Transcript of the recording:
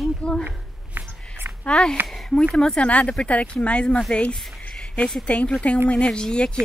Templo. Ai, muito emocionada por estar aqui mais uma vez. Esse templo tem uma energia que